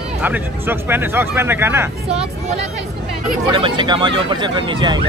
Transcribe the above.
आपने सॉक्स पहन रखा है ना? सॉक्स बोला था इसको पहन। थोड़े बच्चे कम हो जाओ ऊपर से, फिर नीचे आएंगे।